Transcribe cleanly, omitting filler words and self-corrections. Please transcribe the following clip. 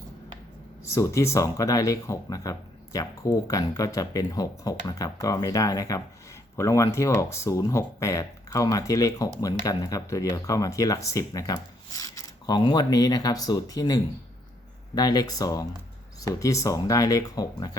สูตรที่ 2 ก็ได้เลข 6 นะครับ จับคู่กันก็จะเป็น 6 6 นะครับ ก็ไม่ได้นะครับ ผลรางวัลที่ออก 068 เข้ามาที่เลข 6 เหมือนกันนะครับ ตัวเดียวเข้ามาที่หลัก 10 นะครับ ของงวดนี้นะครับ สูตรที่ 1 ได้เลข 2 สูตรที่ 2 ได้เลข 6 นะครับ